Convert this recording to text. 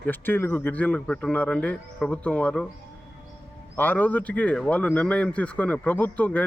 ఎస్టీలకు గిరిజనులకు పెట్టున్నారండి ప్రభుత్వం వారు. ఆ రోజుటికి వాళ్ళు నిర్ణయం తీసుకొని ప్రభుత్వం.